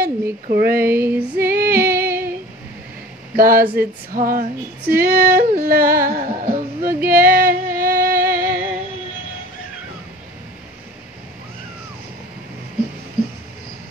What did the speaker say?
Me crazy, 'cause it's hard to love again.